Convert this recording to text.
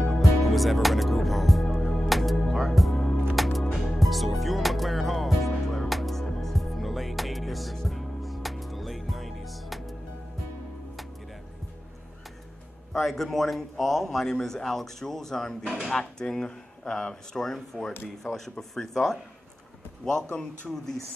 Who was ever in a group home. All right. So if you were in MacLaren Hall from the late 80s to the late 90s, get at me. All right, good morning all. My name is Alex Jules. I'm the acting historian for the Fellowship of Free Thought. Welcome to the